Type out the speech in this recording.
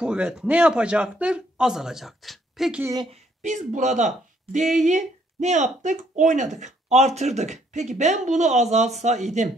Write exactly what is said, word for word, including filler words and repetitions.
Kuvvet ne yapacaktır? Azalacaktır. Peki biz burada D'yi ne yaptık? Oynadık. Artırdık. Peki ben bunu azaltsa idim.